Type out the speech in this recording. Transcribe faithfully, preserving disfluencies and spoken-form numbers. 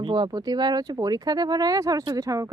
প্রতিবার হচ্ছে পরীক্ষাতে ভরা সরস্বতী ঠাকুর।